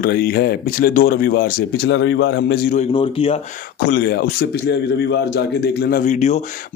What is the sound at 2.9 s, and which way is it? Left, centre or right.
Speech, left.